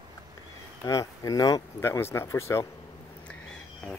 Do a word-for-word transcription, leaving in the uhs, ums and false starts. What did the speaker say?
Ah, and no, that one's not for sale. Uh,